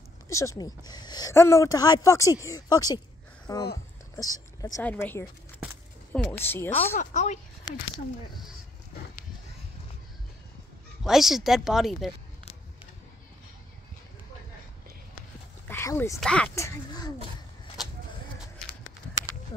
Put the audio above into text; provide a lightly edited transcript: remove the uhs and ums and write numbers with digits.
It's just me. I don't know what to hide. Foxy! Foxy! Let's hide right here. He won't see us. I'll hide somewhere. Why is his dead body there? The hell is that? I know.